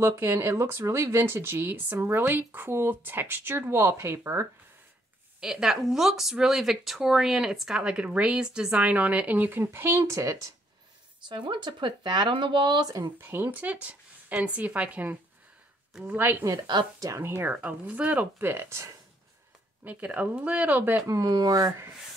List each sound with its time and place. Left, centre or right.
0.2 s speech: right
5.4 s speech: centre; by 10.5 s right
11.2 s speech: right
13.2 s speech: right
17.0 s speech: right
17.5 s speech: right
18.5 s speech: right
19.8 s speech: centre
21.1 s speech: right